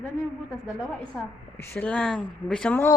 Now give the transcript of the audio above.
Ilan yung butas? Dalawa, isa. Isa lang. Bisa mo.